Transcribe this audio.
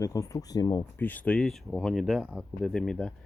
Конструкції, мов піч стоїть, вогонь іде, а куди дим іде.